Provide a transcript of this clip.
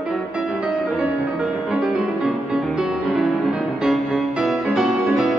(no speech)